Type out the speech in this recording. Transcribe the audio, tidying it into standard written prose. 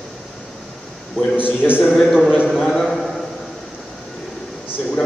Bueno, si ese reto no es nada, seguramente.